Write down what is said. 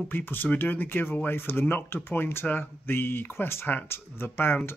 People, so we're doing the giveaway for the Nokta pointer, the Quest hat, the band,